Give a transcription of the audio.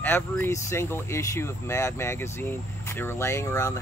Every single issue of Mad Magazine, they were laying around the